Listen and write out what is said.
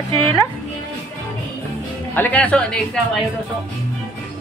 Sila? Halika na, so. Hindi ikaw, ayaw daw, so.